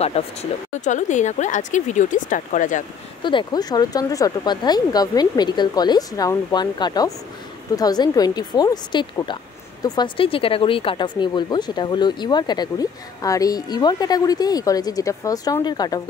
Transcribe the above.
Cut off ছিল। তো চলো দেরি না করে আজকের ভিডিওটি স্টার্ট করা যাক। তো দেখো, Saratchandra Chattopadhyay government medical college round 1 cut off 2024 state quota. তো ফার্স্টেই যে category cut off নিয়ে বলবো সেটা হলো ইউআর ক্যাটাগরি। আর এই ইউআর ক্যাটাগরিতে এই কলেজে যেটা ফার্স্ট রাউন্ডের কাট অফ।